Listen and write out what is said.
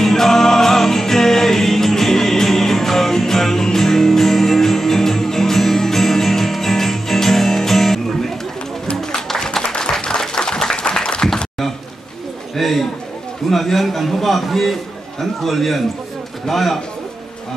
Hei tunah hian kan hmabak hi kan khuallian laiah.